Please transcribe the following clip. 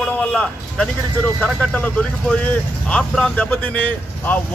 వల్ల కనిగిరి చెరువు కరకట్టలో తొలగిపోయి ఆప్రాన్ దెబ్బతిని ఆ